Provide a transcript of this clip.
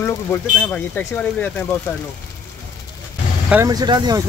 लोग बोलते तो हैं भाई, ये टैक्सी वाले भी ले जाते हैं बहुत सारे लोग। हरा मिर्ची डाल दिया।